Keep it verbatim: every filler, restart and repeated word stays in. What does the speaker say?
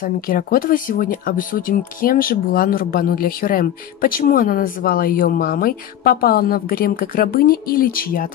С вами Кира Котова. Сегодня обсудим, кем же была Нурбану для Хюррем, почему она называла ее мамой, попала она в гарем как рабыня или чья-то.